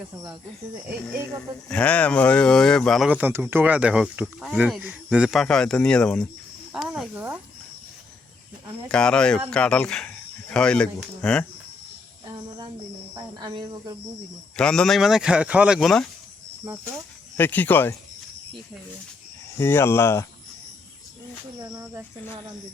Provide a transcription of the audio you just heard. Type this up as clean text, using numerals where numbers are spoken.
কইছে যে এই কথা। হ্যাঁ, ওই ভালো কথা, তুমি টোকা দেখো একটু, যদি পাকা হয় তো নিয়ে যাবো নি। পাহা নাই গো আমি। কার হয় কাঁঠাল খাওয়াই লাগবো। হ্যাঁ। এখনো রান্ধি নাই, পায় না, আমি এবার বুঝি না। রান্ধা নাই মানে খাওয়া লাগবো না? না তো। এ কি কয়? কি খাইবে? হে আল্লাহ। তুমি কইলে না যাচ্ছে না রান্ধি।